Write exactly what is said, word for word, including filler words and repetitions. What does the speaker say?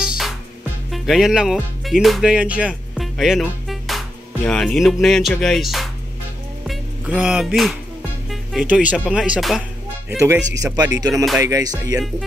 Ganyan lang oh. Hinog na yan siya. Ayan oh. Yan, hinog na yan siya guys. Grabe. Ito, isa pa nga, isa pa. Ito guys, isa pa. Dito naman tayo guys. Ayan. Oh.